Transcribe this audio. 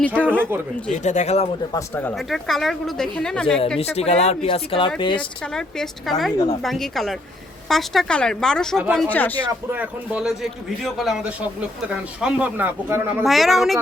নিতে হলে করবেন। যেটা দেখালাম ওটা 5টা কালার। এটার কালারগুলো দেখে নেন, আমি একটা একটা করে মিষ্টি কালার, পেঁয়াজ colour, paste colour, paste colour, বাঙ্গি কালার, বাঙ্গি কালার, 5টা কালার, 1250। আবার অনেকে আপুরা এখন বলে যে একটু ভিডিও কলে আমাদের সবগুলো খুলে দেখান, সম্ভব না আপু, কারণ আমাদের দোকানেও ভাইয়ারা অনেক।